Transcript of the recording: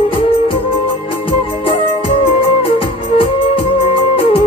(no speech)